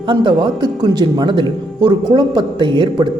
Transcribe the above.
அந்த வாத்துக்குஞ்சின் மனதில் ஒரு குழப்பத்தை ஏற்படுத்தி.